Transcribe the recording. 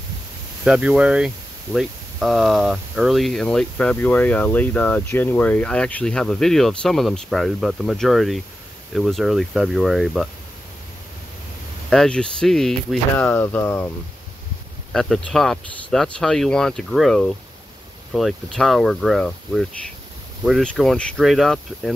February, late, early and late February, late January. I actually have a video of some of them sprouted, but the majority, it was early February. But as you see, we have at the tops, that's how you want it to grow for like the tower grow, which we're just going straight up. And